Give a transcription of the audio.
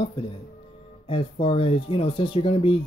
Confident as far as, you know, since you're going to be